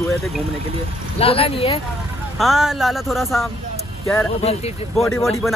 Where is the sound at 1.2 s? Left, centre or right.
Centre.